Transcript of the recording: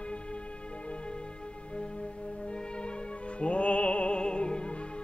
For.